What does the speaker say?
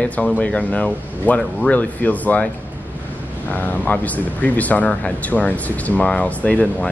It's the only way you're gonna know what it really feels like. Obviously the previous owner had 260 miles. They didn't like